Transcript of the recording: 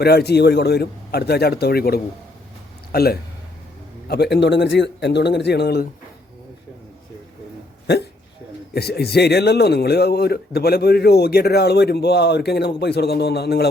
ഒരാഴ്ച ഈ വഴി കൂടെ വരും, അടുത്ത ആഴ്ച അടുത്ത വഴി കൂടെ പോകും, അല്ലേ? അപ്പോൾ എന്തുകൊണ്ട് ഇങ്ങനെ ചെയ്യണം നിങ്ങൾ? ശരിയല്ലല്ലോ. നിങ്ങൾ ഒരു ഇതുപോലെ ഇപ്പോൾ ഒരു രോഗിയായിട്ട് ഒരാൾ വരുമ്പോൾ അവർക്ക് എങ്ങനെ നമുക്ക് പൈസ കൊടുക്കാൻ തോന്നാ? നിങ്ങളെ.